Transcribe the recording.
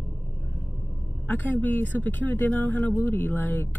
I can't be super cute, then I don't have no booty. Like,